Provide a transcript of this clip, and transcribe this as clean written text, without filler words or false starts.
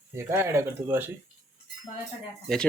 हे काय आयडिया करतो तू अशी? बघा सगळ्या. याची.